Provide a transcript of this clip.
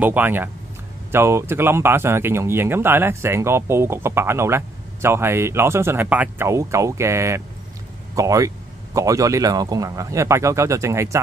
冇關嘅，就即係個 number 上係勁容易認。咁但係咧，成個佈局個版路咧，就係，嗱，我相信係899嘅改咗呢兩個功能啦，因為899就淨係爭。